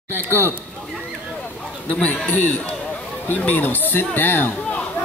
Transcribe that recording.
Back up. Number 8. He made him sit down.